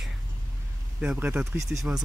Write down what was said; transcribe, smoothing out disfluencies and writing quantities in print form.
Der brettert richtig was.